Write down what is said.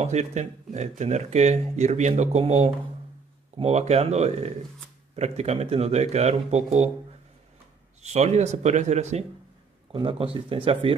Vamos a tener que ir viendo cómo va quedando. Prácticamente nos debe quedar un poco sólida, se podría decir así, con una consistencia firme.